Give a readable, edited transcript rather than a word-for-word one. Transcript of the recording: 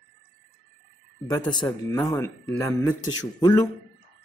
ቤተሰብ መሆን ለምትሹ ሁሉ።